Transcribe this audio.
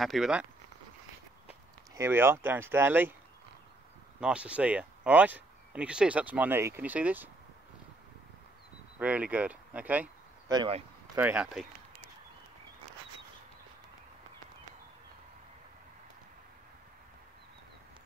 Happy with that. Here we are, Darren Stanley. Nice to see you. All right, and you can see it's up to my knee. Can you see this? Really good. Okay. Anyway, very happy.